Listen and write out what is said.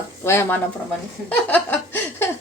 वयामानाप्रमाणे.